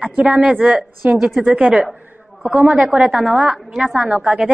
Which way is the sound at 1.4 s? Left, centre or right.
Centre.